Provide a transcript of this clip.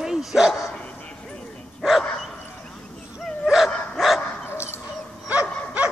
Jezus.